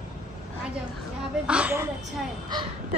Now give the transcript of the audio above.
आ जाओ, यहाँ पे व्यू बहुत अच्छा है।